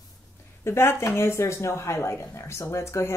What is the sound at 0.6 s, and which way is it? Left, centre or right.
Speech, left.